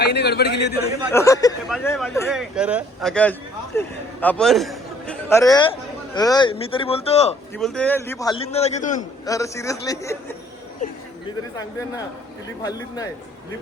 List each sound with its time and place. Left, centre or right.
0.0 s a man's voice: left
1.1 s a man's voice: centre
7.5 s a man's voice: centre; by 9.0 s left
9.2 s a man's voice: centre
10.8 s speech: left